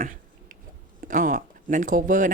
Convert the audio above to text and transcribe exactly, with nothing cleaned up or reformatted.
อ๋อนั้น cover.